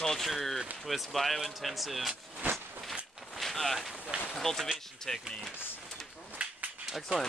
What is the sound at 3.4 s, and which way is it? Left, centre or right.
Boat, centre.